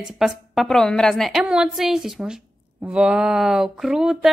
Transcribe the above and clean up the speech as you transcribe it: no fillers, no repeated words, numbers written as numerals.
Попробуем разные эмоции. Здесь можно... Вау, круто!